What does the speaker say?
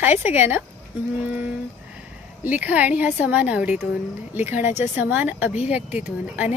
हाय सगळ्यांना. लिखाण ह्या समान आवडीतून, लिखाणाच्या समान अभिव्यक्तीतून.